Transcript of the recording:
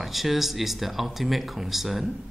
Structures is the ultimate concern.